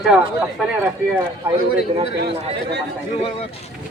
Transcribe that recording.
10ನೇ ರಾಷ್ಟ್ರೀಯ ಆಯುರ್ವೇದ ದಿನಾಚರಣೆಯನ್ನು ಆಚರಣೆ ಮಾಡ್ತಾ ಇದ್ದೀವಿ.